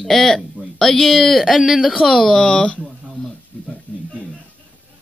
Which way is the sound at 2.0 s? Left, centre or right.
Centre.